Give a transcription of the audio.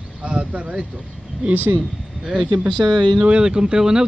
Adaptar a esto. Y sí, hay que empezar, en lugar de comprar un auto.